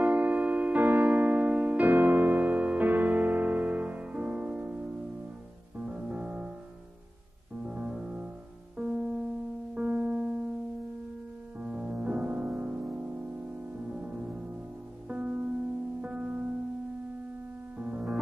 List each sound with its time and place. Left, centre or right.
0.0 s music: right
7.6 s music: centre
11.6 s music: centre
17.7 s music: centre